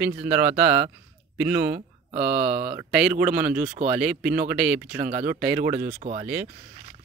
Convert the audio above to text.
వేయించిన తర్వాత pin tyre కూడా మనం చూసుకోవాలి. పిన్ ఒకటే వేయించడం కాదు, టైర్ కూడా చూసుకోవాలి.